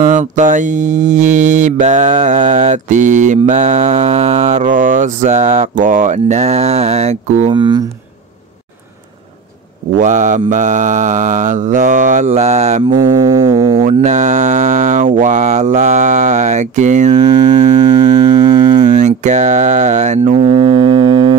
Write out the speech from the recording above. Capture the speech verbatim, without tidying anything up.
Tayyibati ma razaqnakum wa ma zalamuna walakin kanu.